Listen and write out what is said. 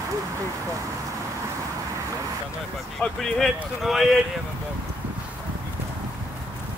Open your hips on the way in.